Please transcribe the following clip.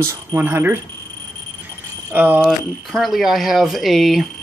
100. Currently I have a